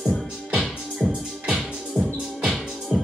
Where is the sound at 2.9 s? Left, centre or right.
Centre.